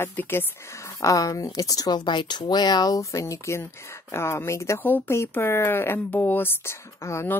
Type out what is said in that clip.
Because it's 12 by 12 and you can make the whole paper embossed, not.